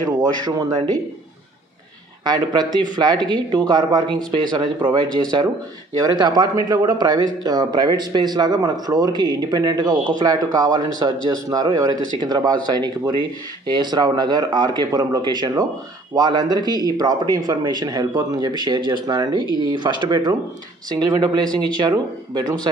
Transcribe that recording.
Washroom ఉందండి. And ప్రతి ఫ్లాట్కి 2 car parking space అనేది ప్రొవైడ్ చేశారు. ఎవరైతే అపార్ట్మెంట్లో కూడా ప్రైవేట్ స్పేస్ లాగా మనకు ఫ్లోర్కి ఇండిపెండెంట్గా ఒక ఫ్లాట్ కావాలని సర్చ్ చేస్తున్నారు, ఎవరైతే సికింద్రాబాద్, సైనిక్పురి, ఏఎస్ రావు నగర్, ఆర్కేపురం లొకేషన్లో వాళ్ళందరికీ ఈ property information help అవుతుందని చెప్పి షేర్ చేస్తున్నానండి. ఇది first bedroom, single window placing ఇచ్చారు. బెడ్రూమ్.